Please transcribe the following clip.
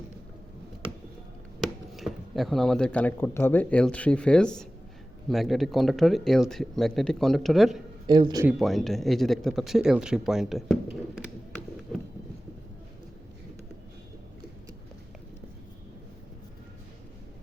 এখন আমাদের কানেক্ট করতে হবে L3 phase magnetic কন্ডাক্টরের L3, magnetic কন্ডাক্টরের L3 পয়েন্টে। এই যে দেখতে পাচ্ছি L3 পয়েন্টে।